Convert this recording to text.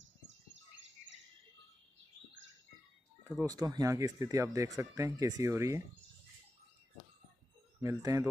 तो दोस्तों यहाँ की स्थिति आप देख सकते हैं कैसी हो रही है। मिलते हैं।